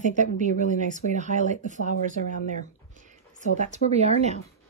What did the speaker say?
I think that would be a really nice way to highlight the flowers around there. So that's where we are now.